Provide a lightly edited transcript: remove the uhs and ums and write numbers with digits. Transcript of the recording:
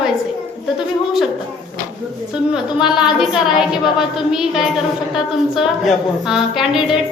व्हायचंय तर तुम्ही होऊ शकता. तुम्हाला अधिकार आहे की बाबा तुम्ही काय करू शकता, तुमचं कॅन्डिडेट.